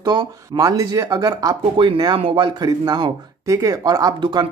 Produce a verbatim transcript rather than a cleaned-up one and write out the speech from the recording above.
तो मान लीजिए अगर आपको कोई नया मोबाइल खरीदना हो, ठीक है, और आप दुकान।